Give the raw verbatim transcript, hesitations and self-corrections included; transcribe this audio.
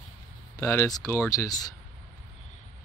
That is gorgeous.